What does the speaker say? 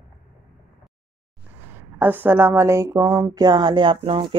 अस्सलाम वालेकुम, क्या हाल है आप लोगों के?